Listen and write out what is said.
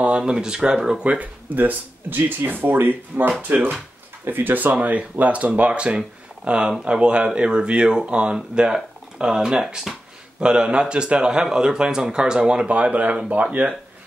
Let me describe it real quick. This GT40 Mark II. If you just saw my last unboxing, I will have a review on that next. But not just that, I have other plans on cars I want to buy, but I haven't bought yet.